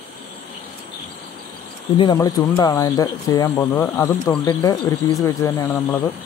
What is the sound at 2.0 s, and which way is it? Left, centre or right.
Speech, centre.